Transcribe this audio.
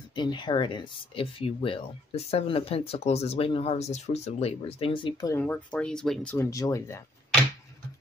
Inheritance, if you will. The Seven of Pentacles is waiting to harvest his fruits of labors. Things he put in work for, he's waiting to enjoy them.